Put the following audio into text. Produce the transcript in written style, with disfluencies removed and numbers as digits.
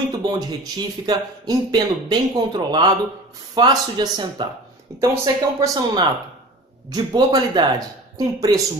Muito bom de retífica, empeno bem controlado, fácil de assentar. Então, você quer um porcelanato de boa qualidade, com preço